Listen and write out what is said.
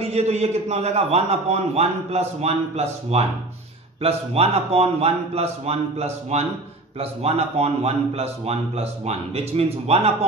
दीजिए तो ये कितना हो जाएगा 1 upon 1 plus 1 plus 1 plus 1 upon 1 plus 1 plus 1 plus 1 upon 1 plus 1 plus 1, which means 1 upon।